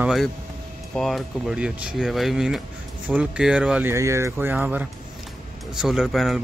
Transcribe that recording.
हाँ भाई पार्क बड़ी अच्छी है भाई, mean full care वाली है। ये देखो यहाँ पर सोलर पैनल।